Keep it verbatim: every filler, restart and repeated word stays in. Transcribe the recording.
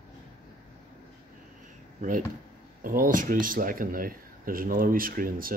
Right, I've all the screws slackened now. There's another wee screw in the